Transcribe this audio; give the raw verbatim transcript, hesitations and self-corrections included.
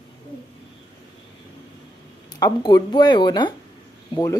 आप good boy हो ना, बोलो।